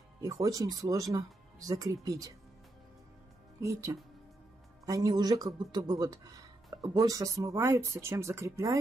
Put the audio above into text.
Их очень сложно закрепить. Видите? Они уже как будто бы вот больше смываются, чем закрепляются.